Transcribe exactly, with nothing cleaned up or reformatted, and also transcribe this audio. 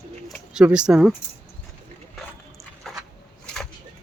చూపిస్తాను.